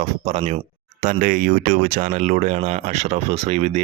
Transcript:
പറഞ്ഞു. തന്റെ യൂട്യൂബ് ചാനലിലൂടെയാണ് അഷ്റഫ് ശ്രീവിദ്യയെ.